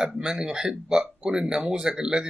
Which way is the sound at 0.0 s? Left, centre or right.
Centre.